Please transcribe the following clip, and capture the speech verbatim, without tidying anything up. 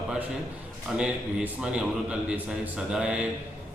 અપાશે અને વેસ્માની અમૃતલાલ દેસાઈ સદાએ.